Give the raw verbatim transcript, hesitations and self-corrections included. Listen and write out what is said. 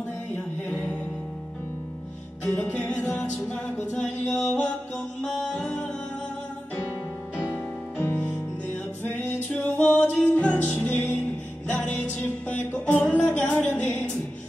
해야 해. 그렇게 다짐하고 달려왔건만 내 앞에 주어진 현실은 나를 짓밟고 올라가려는.